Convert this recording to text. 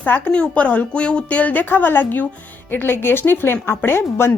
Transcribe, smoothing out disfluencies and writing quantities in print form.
શાકની ઉપર હલકું એવું તેલ દેખાવા લાગ્યું એટલે ગેસની ફ્લેમ આપણે બંધ.